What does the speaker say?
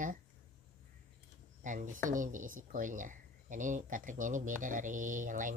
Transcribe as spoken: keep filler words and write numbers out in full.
Dan di sini diisi koilnya. Jadi katriknya ini beda dari yang lain.